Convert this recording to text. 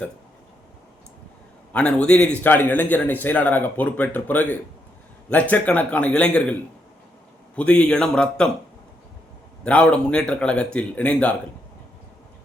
அண்ணன் உதயநிதி ஸ்டாலின் இளைஞரணி செயலாளராக பொறுப்பேற்ற பிறகு லட்சக்கணக்கான இளைஞர்கள், புதிய இளம் ரத்தம் திராவிட முன்னேற்றக் கழகத்தில் இணைந்தார்கள்.